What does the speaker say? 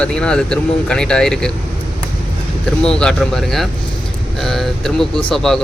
பார்த்தீங்கன்னா அது திரும்பவும் கனெக்ட் ஆகிருக்கு. திரும்பவும் காட்டுறேன் பாருங்கள். திரும்ப புதுசாக பார்க்குறோம்.